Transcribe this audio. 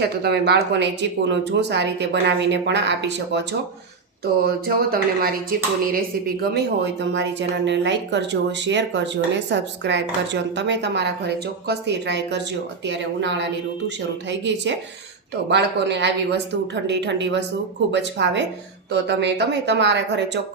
તો તમે બાળકોને ચીકુનો જ્યુસ આ રીતે બનાવીને પણ આપી શકો છો. તો જો તમને મારી ચીકુની રેસીપી ગમી હોય તો મારી ચેનલને લાઇક કરજો, શેર કરજો અને સબસ્ક્રાઈબ કરજો અને તમે તમારા ઘરે ચોક્કસથી ટ્રાય કરજો. અત્યારે ઉનાળાની ઋતુ શરૂ થઈ ગઈ છે, તો બાળકોને આવી વસ્તુ, ઠંડી ઠંડી વસ્તુ ખૂબ જ ભાવે. તો તમે તમારા ઘરે ચોક્કસ.